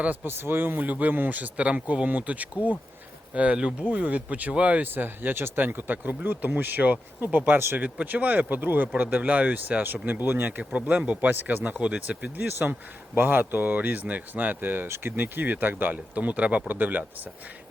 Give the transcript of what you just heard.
Зараз по своєму любимому шестирамковому точку любую, відпочиваюся. Я частенько так роблю, тому що, ну, по-перше, відпочиваю, по-друге, продивляюся, щоб не було ніяких проблем, бо пасіка знаходиться під лісом, багато різних, знаєте, шкідників і так далі. Тому треба продивлятися.